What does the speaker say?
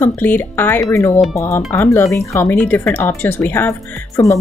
Complete Eye Renewal Balm. I'm loving how many different options we have, from a